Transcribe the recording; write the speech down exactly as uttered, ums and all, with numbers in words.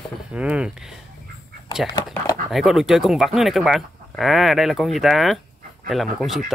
Chà, hãy có đồ chơi con vật nữa này các bạn. À, đây là con gì ta? Đây là một con sư tử.